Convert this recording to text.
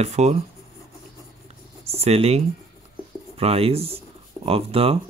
Therefore, selling price of the